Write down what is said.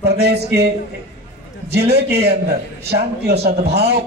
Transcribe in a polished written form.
प्रदेश के जिले के अंदर शांति और सद्भाव।